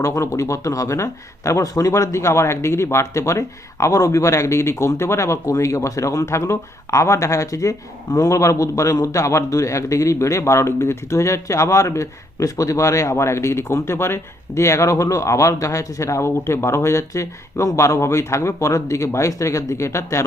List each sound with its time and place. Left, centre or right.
0.0 s speech: left